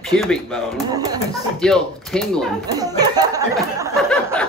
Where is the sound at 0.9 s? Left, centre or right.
Centre.